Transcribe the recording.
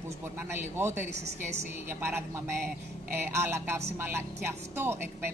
Μπορεί να είναι λιγότεροι σε σχέση, για παράδειγμα, με άλλα καύσιμα, αλλά και αυτό εκπέμπει.